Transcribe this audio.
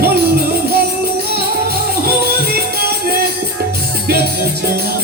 ধন্য ধন্য বলি তারে বেঁধেছে।